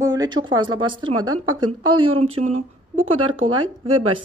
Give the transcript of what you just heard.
Böyle çok fazla bastırmadan bakın alıyorum tümünü. Bu kadar kolay ve basit.